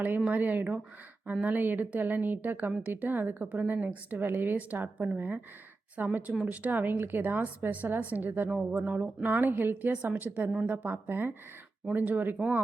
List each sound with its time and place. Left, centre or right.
0.3 s a woman's voice: right